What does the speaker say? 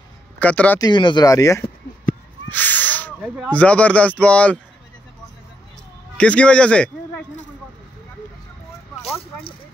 कतराती हुई नजर आ रही है। जबरदस्त बॉल, किसकी वजह से?